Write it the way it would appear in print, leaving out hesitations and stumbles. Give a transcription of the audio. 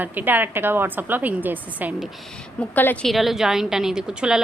డైరెక్ట్గా వాట్సాప్లో పింగ్ చేసేసేయండి. ముక్కల చీరలు జాయింట్ అనేది కుచ్చులలో.